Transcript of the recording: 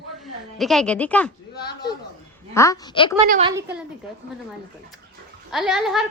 દિખાય કે દીકા? હા, એક મને વાલી કલર દીકા, એક મને વાલી કલર. અલે અલે હર.